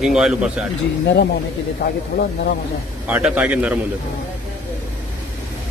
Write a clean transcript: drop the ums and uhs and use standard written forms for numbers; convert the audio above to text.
Cooking oil ऊपर से add जी, नरम होने के लिए, ताकि थोड़ा नरम हो जाए आटा, ताकि नरम हो जाए।